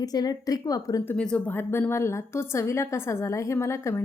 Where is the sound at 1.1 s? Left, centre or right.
Centre.